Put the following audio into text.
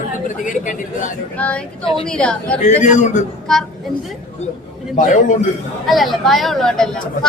പ്രതികരിക്കേണ്ടിരുന്നത് ആരോട്? എനിക്ക് തോന്നിയില്ല വെറുതെ. പേടിയായതുകൊണ്ട്. എന്ത്? ഭയമുള്ളതുകൊണ്ട്. അല്ല, ഭയമുള്ളതുകൊണ്ടല്ല.